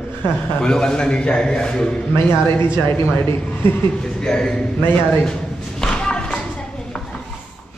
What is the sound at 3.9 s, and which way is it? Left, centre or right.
A man's voice, centre.